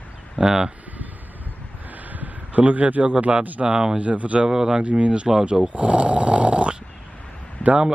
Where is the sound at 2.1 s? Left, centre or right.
Right.